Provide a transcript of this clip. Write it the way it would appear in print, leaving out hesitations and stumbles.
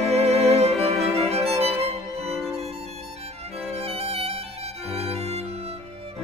(no speech)